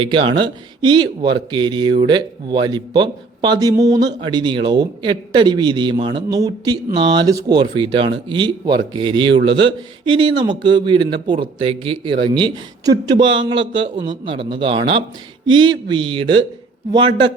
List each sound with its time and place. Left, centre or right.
0.0 s speech: right